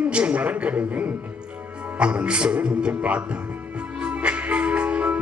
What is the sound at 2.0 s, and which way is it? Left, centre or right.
Speech, right.